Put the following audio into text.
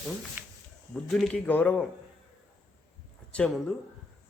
బుద్ధునికి గౌరవం వచ్చే ముందు.